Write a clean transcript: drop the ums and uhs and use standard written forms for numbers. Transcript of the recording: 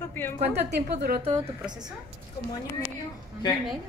¿Cuánto tiempo duró todo tu proceso? Como año y medio. Año y medio.